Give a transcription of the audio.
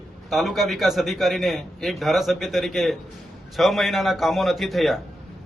તાલુકા વિકાસ અધિકારીને એક ધારાસભ્ય તરીકે 6 મહિનાના કામો નથી થયા.